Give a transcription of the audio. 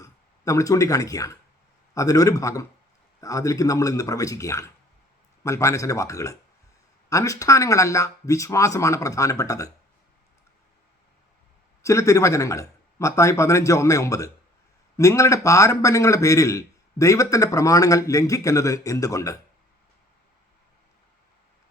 നമ്മൾ ചൂണ്ടിക്കാണിക്കുകയാണ്. അതിലൊരു ഭാഗം അതിലേക്ക് നമ്മൾ ഇന്ന് പ്രവേശിക്കുകയാണ്. മൽപ്പാനച്ചന്റെ വാക്കുകൾ: അനുഷ്ഠാനങ്ങളല്ല, വിശ്വാസമാണ് പ്രധാനപ്പെട്ടത്. ചില തിരുവചനങ്ങൾ. മത്തായി 15:1-9. നിങ്ങളുടെ പാരമ്പര്യങ്ങളുടെ പേരിൽ ദൈവത്തിന്റെ പ്രമാണങ്ങൾ ലംഘിക്കുന്നത് എന്തുകൊണ്ട്?